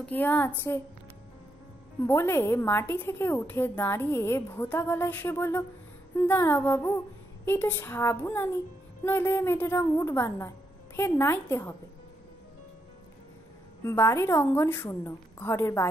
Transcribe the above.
গিয়া আছে। বলে মাটি থেকে উঠে দাঁড়িয়ে ভোতা গলায় সে বলল, দাঁড়া বাবু, একটু সাবুন আনি, নইলে মেটে রং উঠবার নয়, ফের নাইতে হবে। বাড়ির অঙ্গন শূন্য, ঘরের বাইরে।